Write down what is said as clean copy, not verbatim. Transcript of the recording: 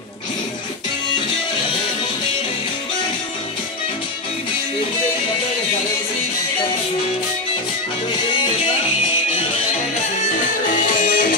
(no speech)